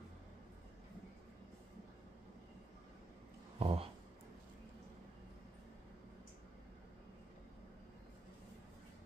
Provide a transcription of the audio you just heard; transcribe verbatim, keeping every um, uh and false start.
哦。